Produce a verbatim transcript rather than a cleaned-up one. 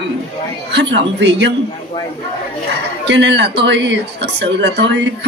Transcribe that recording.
Hết lòng vì dân. Cho nên là tôi thật sự là tôi.